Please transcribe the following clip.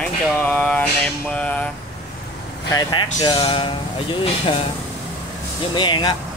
Bán cho anh em khai thác ở dưới Mỹ An á.